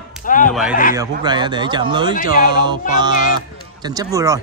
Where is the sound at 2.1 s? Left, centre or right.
Left.